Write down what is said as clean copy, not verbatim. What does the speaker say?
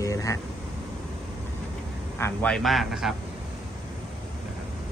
นะฮะ อ่านไวมากนะครับ